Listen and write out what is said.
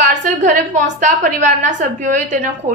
Parcel ઘરે પહોંચતા પરિવારના સભ્યોએ તેને ખોલ્યું.